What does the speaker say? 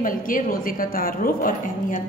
बल्कि रोज़े का तारुफ़ और अहमियत।